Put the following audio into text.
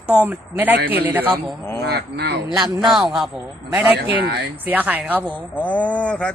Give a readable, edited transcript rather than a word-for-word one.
ต้นไม่ได้กินเลยนะครับผม อ๋อ รากเน่า ลำเน่าครับผมไม่ได้กินเสียหายครับผม อ๋อครับ